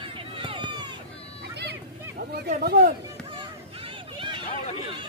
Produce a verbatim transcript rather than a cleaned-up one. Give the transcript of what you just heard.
Bangun, okey, bangun.